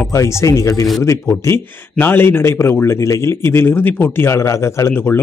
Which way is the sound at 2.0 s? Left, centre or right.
Left.